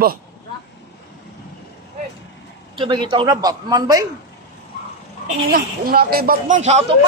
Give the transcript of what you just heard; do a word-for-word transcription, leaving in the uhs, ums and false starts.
Ba? Ito ba na Batman ba? Kung na kay Batman sa ato pa.